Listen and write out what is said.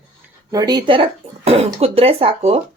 ನೋಡಿ, ಈ ಥರ ಕುದ್ರೆ ಸಾಕು.